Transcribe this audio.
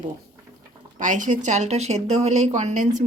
পায়েসের চালটা সেদ্ধ হলেই কনডেন্স।